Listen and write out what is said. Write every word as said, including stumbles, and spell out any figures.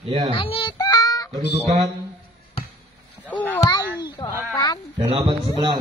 Ya. Kedudukan delapan sebelas.